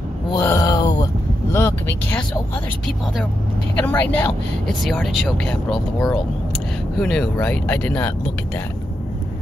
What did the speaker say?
Whoa, look, I mean, oh, there's people out there picking them right now. It's the artichoke capital of the world. Who knew, right? I did not look at that.